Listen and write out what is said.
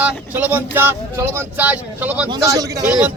1650, 1650, 1650।